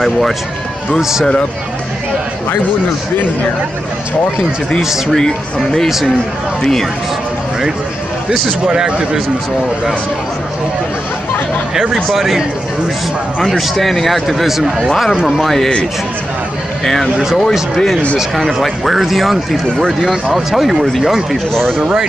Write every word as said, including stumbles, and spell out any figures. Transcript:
I Watch booth set up. I wouldn't have been here talking to these three amazing beings, right? This is what activism is all about. Everybody who's understanding activism, a lot of them are my age. And there's always been this kind of like, where are the young people? Where are the young? I'll tell you where the young people are. They're right.